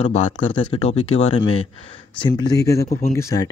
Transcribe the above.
और बात करते हैं इसके टॉपिक के बारे में। सिंपली देखिए गाइस, आपको फ़ोन की सेटिंग।